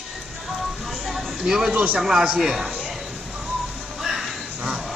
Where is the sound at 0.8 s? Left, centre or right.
Centre.